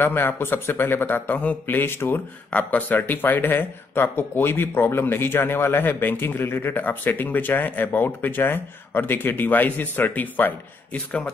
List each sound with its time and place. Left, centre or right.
0.0 s speech: left